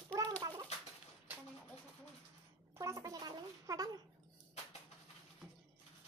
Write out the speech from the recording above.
पूरा नहीं निकाल देना, थोड़ा सा पहले डाल ना। हाँ, डाल ना।